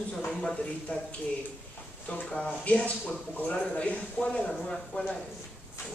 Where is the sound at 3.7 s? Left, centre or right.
Left.